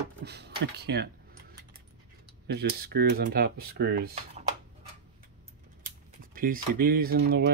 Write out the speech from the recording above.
I can't. There's just screws on top of screws. With PCBs in the way.